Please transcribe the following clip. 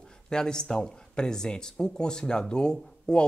Nela estão presentes o conciliador, o